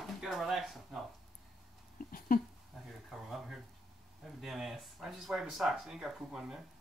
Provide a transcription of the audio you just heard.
You got to relax him. No. Not here to cover him up. I'm here to wipe your damn ass. Why don't you just wipe his socks? They ain't got poop on there.